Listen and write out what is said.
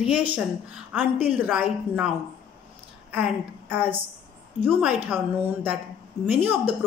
Creation until right now. And as you might have known that many of the